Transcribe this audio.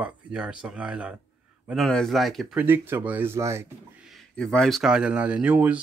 Video or something like that. But no, it's like it's predictable. It's like if Vybz Kartel not the news.